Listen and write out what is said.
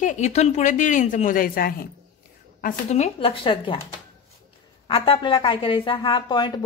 इथून पुढे 1.5 इंच मोजायचं आहे, असं तुम्ही लक्षात घ्या. आता आपल्याला काय करायचं, हा पॉईंट.